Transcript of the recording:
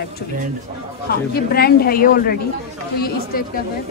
Actually. हाँ, ये brand है ये ऑलरेडी। तो ये इस टाइप का है।